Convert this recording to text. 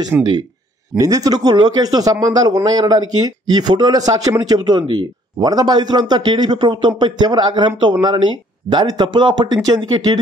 చేసింది. నిందితులకు లోకేష్తో సంబంధాలు ఉన్నాయనడానికి ఈ ఫోటోలే సాక్ష్యమని చెబుతోంది. వరద బాధితులంతా టీడీపీ ప్రభుత్వంపై తీవ్ర ఆగ్రహంతో ఉన్నారని, దాన్ని తప్పుదోవ పట్టించేందుకే టీడీపీ.